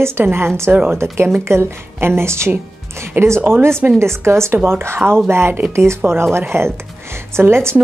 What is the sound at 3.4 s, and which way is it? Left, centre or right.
Speech, right.